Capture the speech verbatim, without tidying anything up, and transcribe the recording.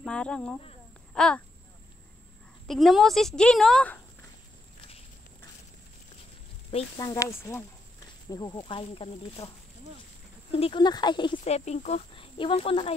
Marang, oh. Ah. Tignan mo, Sis Jane, oh. Wait lang, guys. Ayan. May huhukayin kami dito. Hindi ko na kaya yung stepping ko. Iwan ko na kayo.